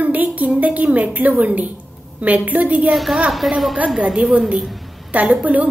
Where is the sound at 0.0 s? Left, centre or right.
Right.